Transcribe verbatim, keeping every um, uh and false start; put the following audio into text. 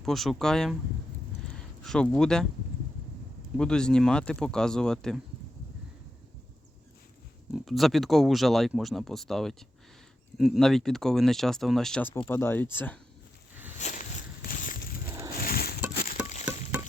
Пошукаємо, що буде. Буду знімати, показувати. За підкову вже лайк можна поставити. Навіть підкови не часто в наш час попадаються.